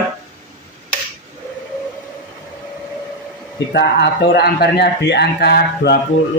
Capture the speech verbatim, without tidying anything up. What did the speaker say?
Kita atur ampernya di angka dua puluh.